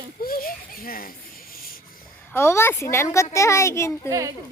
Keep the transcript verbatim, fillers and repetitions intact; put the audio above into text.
ও মা, স্নান করতে হয় কিন্তু।